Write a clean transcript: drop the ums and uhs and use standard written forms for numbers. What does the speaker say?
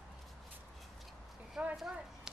Okay, throw it, throw it.